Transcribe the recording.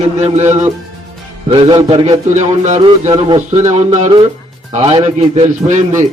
ఏం లేదు, ప్రజలు పరిగెత్తూనే ఉన్నారు, జనం వస్తూనే ఉన్నారు. ఆయనకి తెలిసిపోయింది.